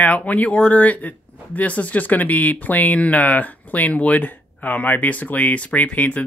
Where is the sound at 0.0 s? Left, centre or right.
Left.